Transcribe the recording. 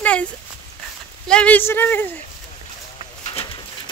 Neza. Let me see, let me see.